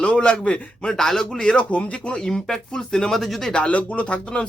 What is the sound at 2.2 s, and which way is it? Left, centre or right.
Speech, left.